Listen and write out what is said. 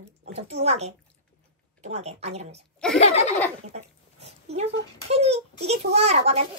엄청 뚱하게 뚱하게 아니라면서. 약간 이 녀석 펜이 이게 좋아 라고 하면.